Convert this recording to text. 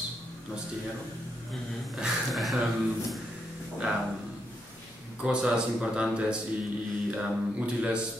Nos dijeron cosas importantes y útiles.